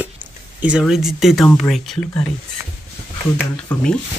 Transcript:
It's already dead on break. Look at it. Hold on for me.